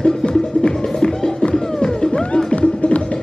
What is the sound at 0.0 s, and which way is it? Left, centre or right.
Music, left.